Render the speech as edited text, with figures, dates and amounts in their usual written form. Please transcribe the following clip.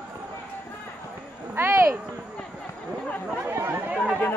Hey.